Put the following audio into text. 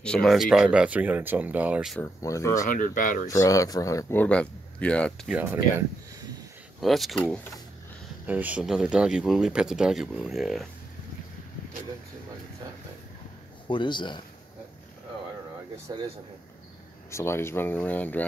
So mine's probably about 300 something dollars for one of these. For 100 batteries. For 100. What about, yeah, 100 batteries. Well, that's cool. There's another doggy woo. We pet the doggy woo, yeah. It doesn't seem like it's that big. What is that? Oh, I don't know. I guess that isn't it. Somebody's running around.